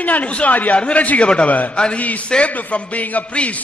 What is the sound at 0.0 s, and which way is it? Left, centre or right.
A woman's voice, left.